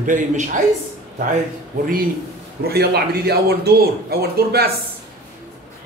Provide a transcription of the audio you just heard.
الباقي مش عايز؟ تعالي وريني، روحي يلا اعملي لي أول دور، أول دور بس.